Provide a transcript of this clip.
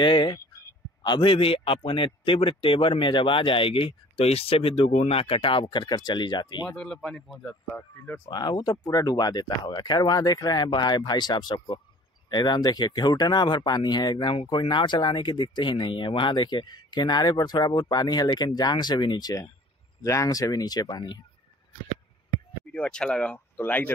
ये अभी भी अपने तीव्र तेवर में जब आ जाएगी तो इससे भी दुगुना कटाव कर कर चली जाती है। वहाँ तक पानी पहुंच जाता है, पिलर वहाँ वो तो पूरा डुबा देता होगा। खैर वहाँ देख रहे हैं भाई साहब सबको, एकदम देखिए घुटना भर पानी है, एकदम कोई नाव चलाने की दिक्कत ही नहीं है। वहाँ देखिए किनारे पर थोड़ा बहुत पानी है, लेकिन जांग से भी नीचे है, जांग से भी नीचे पानी है। वीडियो अच्छा लगा हो तो लाइक।